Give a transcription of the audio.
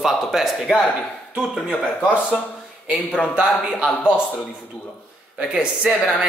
Fatto per spiegarvi tutto il mio percorso e improntarvi al vostro di futuro, perché se veramente